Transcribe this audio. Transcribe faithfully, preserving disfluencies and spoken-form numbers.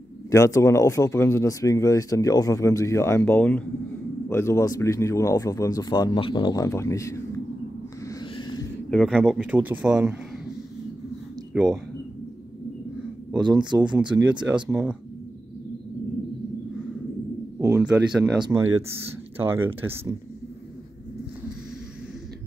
Der hat sogar eine Auflaufbremse, deswegen werde ich dann die Auflaufbremse hier einbauen, weil sowas will ich nicht ohne Auflaufbremse fahren, macht man auch einfach nicht. Ich habe ja keinen Bock, mich tot zu fahren. Ja. Aber sonst so funktioniert es erstmal. Und werde ich dann erstmal jetzt die Tage testen.